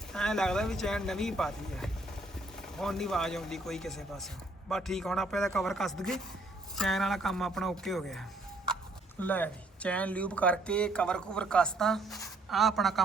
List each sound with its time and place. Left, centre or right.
0.1 s speech: centre
9.2 s speech: centre